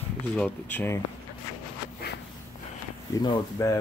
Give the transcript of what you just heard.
This is off the chain. You know it's bad.